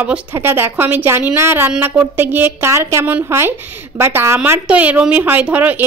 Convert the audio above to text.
অবস্থাটা দেখো, আমি জানি না রান্না করতে গিয়ে কার কেমন হয়, বাট আমার তো এরমই হয়। ধরো।